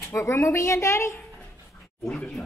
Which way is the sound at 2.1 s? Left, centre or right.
Left.